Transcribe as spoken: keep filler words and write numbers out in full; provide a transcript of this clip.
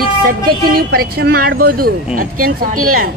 ಈಗ ಸದ್ಯಕ್ಕೆ ನೀವು ಪರೀಕ್ಷೆ ಮಾಡ್ಬೋದು, ಅದಕ್ಕೇನ್ ಸಿಕ್ಕಿಲ್ಲ.